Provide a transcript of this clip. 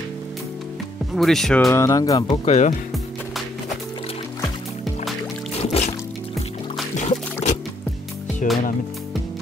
물이 시원한가 한번 볼까요? 시원합니다.